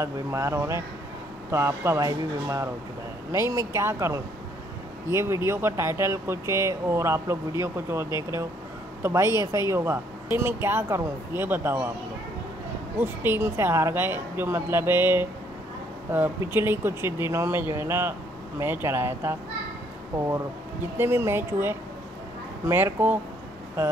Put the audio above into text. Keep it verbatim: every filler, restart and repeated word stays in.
बीमार हो रहे हैं तो आपका भाई भी बीमार हो चुका है। नहीं मैं क्या करूं, ये वीडियो का टाइटल कुछ है और आप लोग वीडियो कुछ और देख रहे हो, तो भाई ऐसा ही होगा। मैं क्या करूं ये बताओ आप लोग। उस टीम से हार गए जो मतलब है पिछले कुछ दिनों में जो है ना मैच हराया था, और जितने भी मैच हुए मेरे को।